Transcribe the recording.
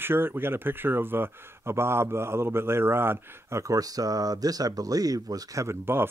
Shirt. We got a picture of Bob a little bit later on. Of course, this, I believe, was Kevin Buff.